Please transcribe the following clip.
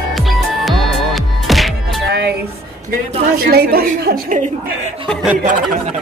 Ganito guys. Ganito Flashlight natin. Okay guys.